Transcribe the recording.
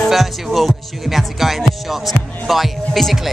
30th of August, you're going to be able to go in the shops and buy it physically.